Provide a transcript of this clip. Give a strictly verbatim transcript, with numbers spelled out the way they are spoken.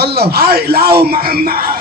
Àìláwò màmá.